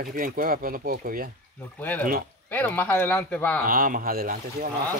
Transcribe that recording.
Aquí tienen cueva, pero no puedo cuevear. No puede, no. Pero más adelante va. Ah, más adelante sí vamos a.